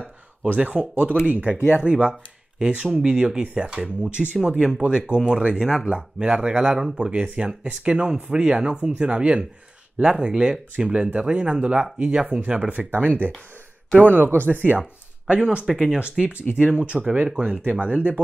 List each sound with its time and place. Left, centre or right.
0.7 s speech: right
14.0 s speech: right
14.8 s speech: right
15.6 s speech: centre
16.0 s speech: right